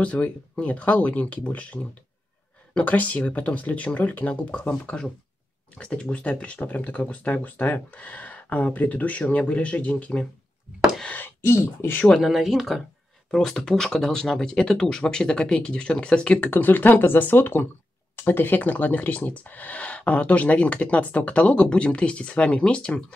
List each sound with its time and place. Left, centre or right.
0.0 s speech: left
11.1 s a sound: left
12.2 s speech: centre
13.3 s speech: centre
16.4 s speech: left